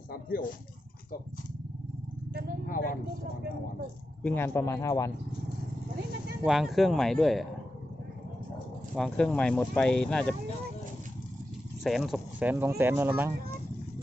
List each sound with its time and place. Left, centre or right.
0.1 s speech: left
2.6 s vehicle: left
4.2 s speech: centre
6.4 s speech: centre
9.0 s speech: centre
11.8 s speech: centre